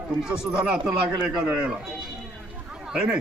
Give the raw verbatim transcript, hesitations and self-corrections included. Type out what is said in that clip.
तुमचं सुद्धा नातं लागेल एका वेळेला, है नाही?